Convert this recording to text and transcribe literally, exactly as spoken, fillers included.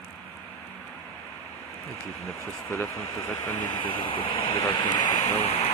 No dziwne, przez telefon, przez ekran nie widzę, żeby to wyraźnie wyświetlało.